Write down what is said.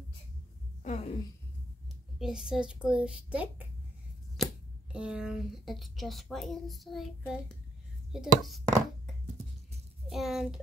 It says glue stick, and it's just white inside, but it does stick. And